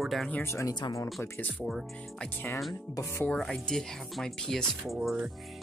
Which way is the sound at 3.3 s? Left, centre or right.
Centre.